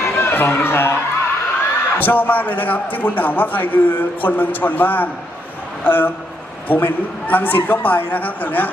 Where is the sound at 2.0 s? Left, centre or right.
Left.